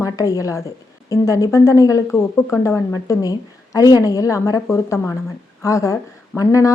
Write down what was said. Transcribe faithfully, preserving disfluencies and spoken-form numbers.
மாற்ற இயலாது. இந்த நிபந்தனைகளுக்கு ஒப்புக் கொண்டவன் மட்டுமே அரியணையில் அமரப் பொருத்தமானவன். ஆக மன்னனாக.